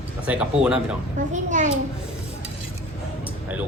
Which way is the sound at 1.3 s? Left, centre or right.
Right.